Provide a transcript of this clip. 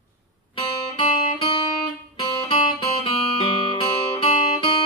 (no speech)